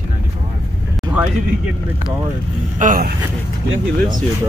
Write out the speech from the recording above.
Why did he get in the car? Yeah, he lives here, bro.